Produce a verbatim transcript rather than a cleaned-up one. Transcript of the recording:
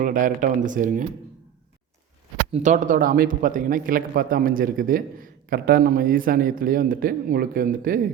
டைரெக்டாக வந்து சேருங்க. இந்த தோட்டத்தோட அமைப்பு பார்த்திங்கன்னா கிழக்கு பார்த்து அமைஞ்சிருக்குது. கரெக்டாக நம்ம ஈசானியத்துலேயே வந்துட்டு உங்களுக்கு வந்துட்டு.